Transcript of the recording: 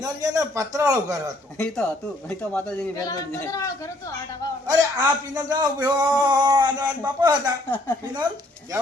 Penal પતરાળું ઘર હતું. એ તો હતું, એ તો માતાજીની મહેરબાની છે. અરે આ પિનલ તો ઉભો અને બાપા હતા પિનલ.